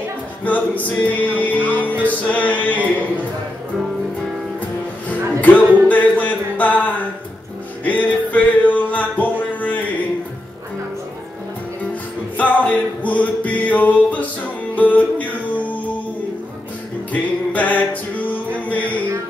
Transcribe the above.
Nothing seemed the same. A couple days went by and it felt like pouring rain. Thought it would be over soon, but you came back to me.